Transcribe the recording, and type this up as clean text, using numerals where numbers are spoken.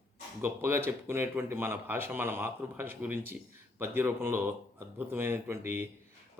గొప్పగా చెప్పుకునేటువంటి మన భాష, మన మాతృభాష గురించి పద్య రూపంలో అద్భుతమైనటువంటి.